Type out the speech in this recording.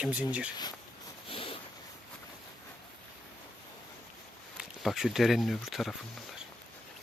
Zincir. Bak şu derenin öbür tarafındalar.